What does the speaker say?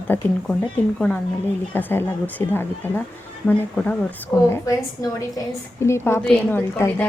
ಅಂತ ತಿನ್ಕೊಂಡೆ. ತಿನ್ಕೊಂಡಾದ್ಮೇಲೆ ಇಲ್ಲಿ ಕಸ ಎಲ್ಲ ಗುಡಿಸಿದಾಗಿತ್ತಲ್ಲ, ಮನೆ ಕೂಡ ಒರೆಸ್ಕೊಂಡೆ. ಫ್ರೆಂಡ್ಸ್, ನೋಡಿ ಫ್ರೆಂಡ್ಸ್. ಇಲ್ಲಿ ಪಾಪು ಏನೋ ಅಳ್ತಾ ಇದ್ದ.